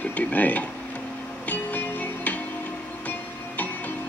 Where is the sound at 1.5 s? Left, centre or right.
Left.